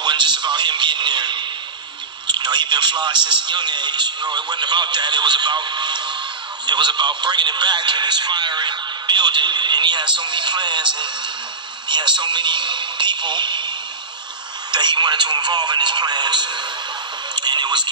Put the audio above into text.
Wasn't just about him getting there. You know, he been fly since a young age. You know, it wasn't about that. It was about bringing it back and inspiring, building. And he had so many plans, and he had so many people that he wanted to involve in his plans. And it was